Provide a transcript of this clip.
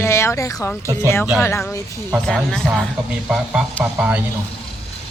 แล้วได้ของกินแล้วเข้าหลังเวที ภาษากันนะคะ อีสานก็มีปะปะปะปายนี่เนาะ